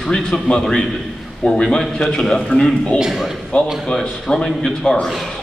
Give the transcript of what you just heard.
Streets of Madrid, where we might catch an afternoon bullfight followed by strumming guitarists.